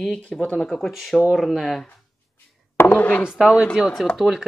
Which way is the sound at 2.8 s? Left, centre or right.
Left.